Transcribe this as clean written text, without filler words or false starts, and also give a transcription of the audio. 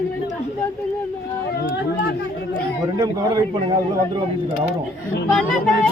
ஒரு 2.75 வரை வெயிட் பண்ணுங்க, அதுக்குள்ள வந்துடும் அப்படின்னு இருக்காரு அவரும்.